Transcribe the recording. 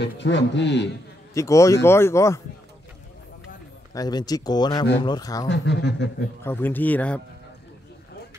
ช่วงที่ จิโกจิโกจิโก น่าจะเป็นจิโกนะครับผมรถขาว เข้าพื้นที่นะครับ